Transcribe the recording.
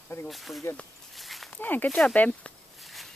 I think it looks pretty good. Yeah, good job, babe.